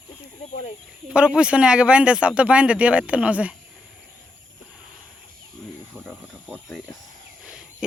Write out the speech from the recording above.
পরে পিছনে আগে বাইন্দে চাপ তো বাইন্দে দিয়ে বাইতে নজে। ফোটা ফোটা পড়তেই আছে।